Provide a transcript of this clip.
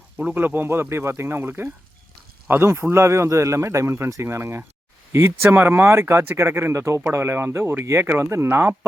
உள்ளுக்குள்ளே போகும்போது அப்படியே பார்த்தீங்கன்னா உங்களுக்கு அதுவும் ஃபுல்லாகவே வந்து எல்லாமே டைமண்ட் ஃபென்சிங் தானுங்க. ஈச்ச மரம் மாதிரி காய்ச்சி கிடக்கிற இந்த தோப்போட விலை வந்து ஒரு ஏக்கர் வந்து